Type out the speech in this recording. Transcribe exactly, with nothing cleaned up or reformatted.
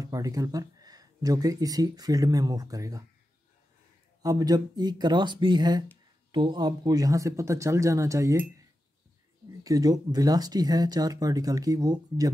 Particle पर, जो कि इसी फील्ड में मूव करेगा। अब जब ई क्रॉस बी है तो आपको यहाँ से पता चल जाना चाहिए कि जो वेलोसिटी है चार्ज पार्टिकल की, वो जब।